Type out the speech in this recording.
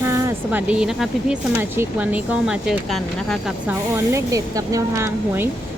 ค่ะสวัสดีนะคะพี่ๆสมาชิกวันนี้ก็มาเจอกันนะคะ กับสาวออนเลขเด็ดกับแนวทางหวย